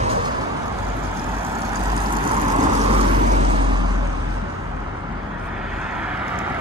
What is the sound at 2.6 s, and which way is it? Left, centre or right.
Vehicle, centre.